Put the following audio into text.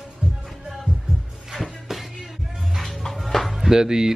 They're the